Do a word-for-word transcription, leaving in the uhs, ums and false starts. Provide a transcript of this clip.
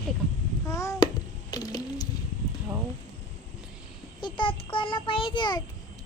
का? हो. हो. इथं कोला पाहिजे.